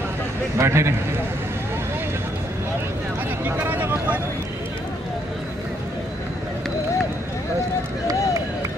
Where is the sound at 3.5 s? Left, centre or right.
Right.